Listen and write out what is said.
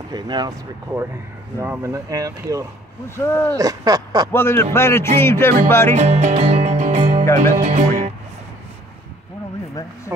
Okay, now it's recording. Now I'm in the ant hill. What's up? Welcome to Planet Dreamz, everybody. Got a message for you. What are we, man?